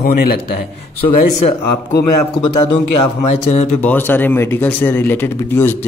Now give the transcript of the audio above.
होने लगता है। सो गाइस, आपको मैं बता दूं कि आप हमारे चैनल पे बहुत सारे मेडिकल से रिलेटेड वीडियोस।